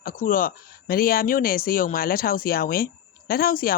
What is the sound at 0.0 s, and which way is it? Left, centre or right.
Speech, left.